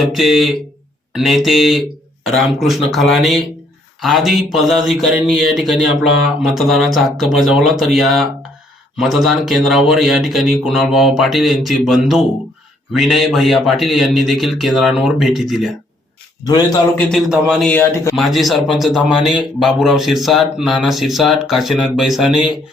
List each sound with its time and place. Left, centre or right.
0.1 s a man's voice: centre
17.1 s a man's voice: centre